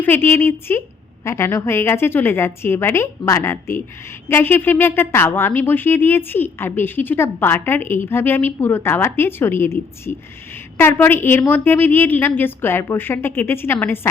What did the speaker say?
ফেটিয়ে নিচ্ছি। ফেটানো হয়ে গেছে, চলে যাচ্ছি এবারে বানাতে। গ্যাসের ফ্লেমে একটা তাওয়া আমি বসিয়ে দিয়েছি আর বেশ কিছুটা বাটার এইভাবে আমি পুরো তাওয়াতে ছড়িয়ে দিচ্ছি। তারপরে এর মধ্যে আমি দিয়ে দিলাম যে স্কোয়ার পোর্শনটা কেটেছিলাম, মানে।